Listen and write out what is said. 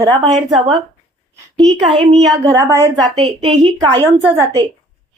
घराबाहेर जावं? ठीक आहे, मी या घराबाहेर जाते, तेही कायमचं जाते.